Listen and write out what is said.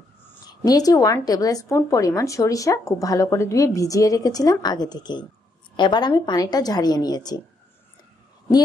নিয়েছি 1 table spoon পরিমাণ সরিষা, খুব ভালো করে ধুয়ে ভিজিয়ে রেখেছিলাম আগে থেকেই। এবার আমি পানিটা ঝারিয়ে নিয়েছি। নিয়ে